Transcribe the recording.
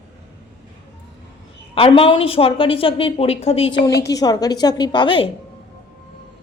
আর মা, উনি সরকারি চাকরির পরীক্ষা দিয়েছে, উনি কি সরকারি চাকরি পাবে?